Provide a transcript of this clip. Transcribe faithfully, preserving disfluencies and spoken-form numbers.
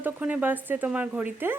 কতক্ষণে বাজছে তোমার ঘড়িতে?